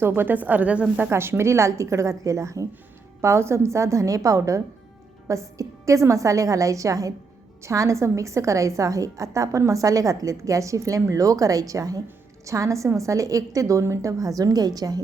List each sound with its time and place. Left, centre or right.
0.1 s a woman's voice: right
1.1 s a woman's voice: right